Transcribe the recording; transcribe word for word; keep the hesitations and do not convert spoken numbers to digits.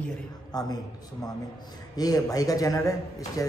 आमीन सुम्मा आमीन। ये भाई का चैनल है, इस।